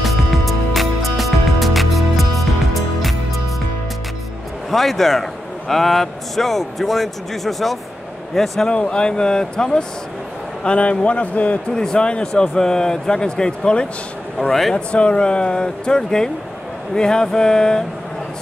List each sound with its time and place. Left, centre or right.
0.0 s music: centre
4.6 s a man's voice: centre
8.6 s a man's voice: left
11.7 s a man's voice: centre
14.5 s a man's voice: centre
14.9 s a man's voice: left